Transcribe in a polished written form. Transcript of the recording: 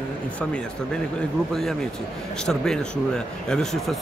In famiglia, star bene nel gruppo degli amici, star bene e avere soddisfazione.